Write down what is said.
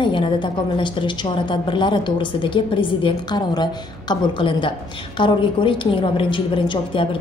Yanada takomillashtirish chora-tadbirlari to'g'risidagi Prezident qarori qabul qilindi. Qarorga ko'ra, 2021-yil 1-oktyabr.